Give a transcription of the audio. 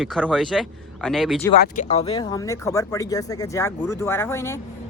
શિખર હોય છે. અને બીજી વાત કે હવે અમને ખબર પડી જશે કે જ્યાં ગુરુદ્વારા હોય ને.